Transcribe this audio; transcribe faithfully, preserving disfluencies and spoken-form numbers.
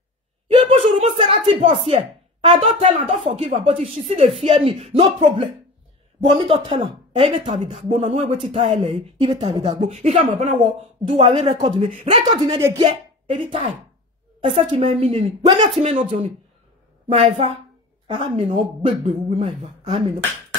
You people should remove Sarah boss here. I don't tell her, I don't forgive her. But if she see they fear me, no problem. But me don't tell her. Ebe tabi dagbo na no we ti ta ele, ebe tabi dagbo. Ika ma bana wo do away record me. Record me dey get anytime. Except me mean me. We me ti me not johnny. My eva, I mean no gbegbe we my eva. I mean no.